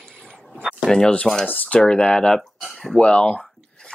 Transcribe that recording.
And then you'll just want to stir that up well.